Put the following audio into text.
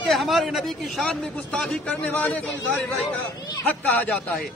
कि हमारे नबी की शान में गुस्ताखी करने वाले को इजहार राय का हक कहा जाता है।